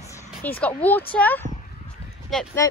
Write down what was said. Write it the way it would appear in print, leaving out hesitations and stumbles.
He's got water. No, no.